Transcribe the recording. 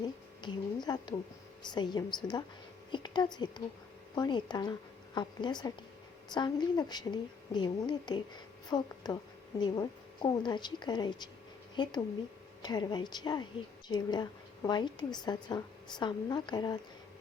घेऊन जातो. संयमसुद्धा एकटाच येतो, पण येताना आपल्यासाठी चांगली लक्षणे घेऊन येते. फक्त निवड कोणाची करायची हे तुम्ही ठरवायचे आहे. जेवढ्या वाईट दिवसाचा सामना कराल.